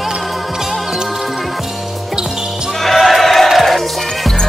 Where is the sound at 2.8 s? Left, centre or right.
Centre.